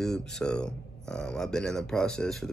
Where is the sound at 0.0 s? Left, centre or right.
Centre.